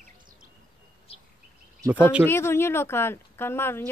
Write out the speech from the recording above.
Më thatë që Kanë vjedhur një lokal, kanë marrë një.